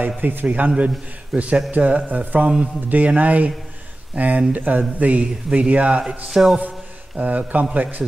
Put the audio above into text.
P300 receptor from the DNA, and the VDR itself complexes.